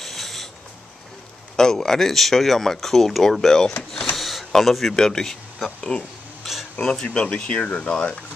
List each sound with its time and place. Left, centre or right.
0.0 s rub: centre
1.6 s speech: centre
3.9 s a sound: centre
4.5 s speech: centre; by 8.2 s left